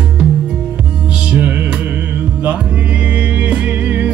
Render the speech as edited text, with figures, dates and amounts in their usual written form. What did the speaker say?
Shall I?